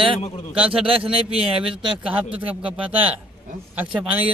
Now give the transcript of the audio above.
कल से ड्रग्स नहीं पिए हैं अभी तो हफ्ते तक आपका पता है। अक्षय पानी।